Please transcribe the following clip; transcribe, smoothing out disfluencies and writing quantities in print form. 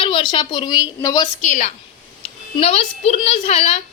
वर्षापूर्वी नवस केला. नवस पूर्ण झाला.